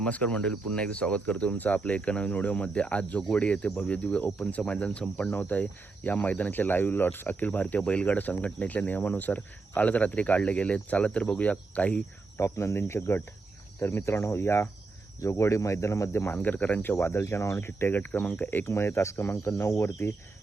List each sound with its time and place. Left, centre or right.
0.0 s cricket: left
12.4 s speech: left
16.3 s speech: left
18.6 s speech: left